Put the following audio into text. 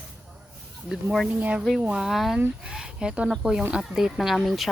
Good morning, everyone. Ito na po yung update ng aming